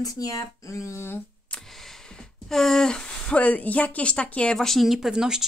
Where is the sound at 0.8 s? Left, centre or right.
Left.